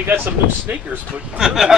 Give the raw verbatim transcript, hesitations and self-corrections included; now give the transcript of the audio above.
You got some new sneakers, but.